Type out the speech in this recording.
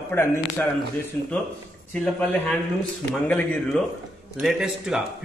అందించాలనే ఉద్దేశంతో చిల్లపల్లి హ్యాండ్లూమ్స్ మంగళగిరిలో లేటెస్ట్గా.